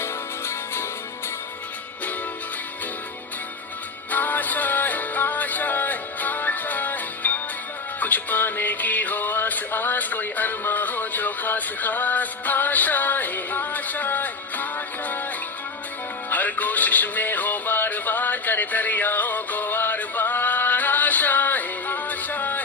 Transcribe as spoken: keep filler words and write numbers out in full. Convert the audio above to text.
आशाएं, आशाएं, आशाएं। कुछ पाने की हो आस आस, कोई अरमा हो जो खास खास, आशाएं, आशाएं, हर कोशिश में हो बार बार, करे दरियाओं को आर पार, आशाएं।